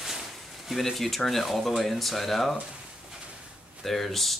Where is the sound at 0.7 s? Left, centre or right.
Centre.